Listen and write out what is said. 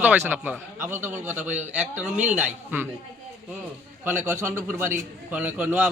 পাইছেন আপনারা? আবল তাবল কথা বলি, একটারও মিল নাই। কনে কয় চন্দ্রপুর বাড়ি, কনে কয় নোয়া।